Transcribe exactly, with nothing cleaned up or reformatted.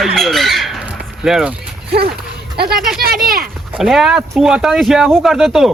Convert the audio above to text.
થઈ ગયો લેડો. તો કાકા ચો અડે? અલે આ તું અત્યારની છે શું કરતો તો?